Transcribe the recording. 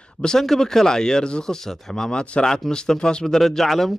ብሰንኪ ብከላ ኣየር ዝኽሰት ሕማማት ስርዓት ምስትንፋስ ብደረጃ ዓለም።